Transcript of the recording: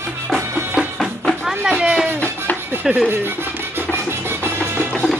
Ándale.